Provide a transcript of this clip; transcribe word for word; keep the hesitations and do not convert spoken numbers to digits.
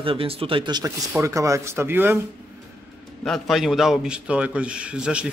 Więc tutaj też taki spory kawałek wstawiłem. Nawet fajnie udało mi się to jakoś zeszlifować.